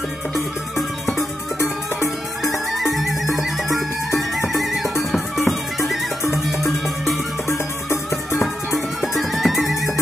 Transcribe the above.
(no speech)